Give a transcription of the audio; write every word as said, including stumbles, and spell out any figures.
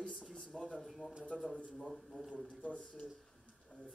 His model methodology model because uh,